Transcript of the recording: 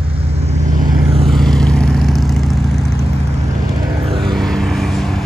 (no speech)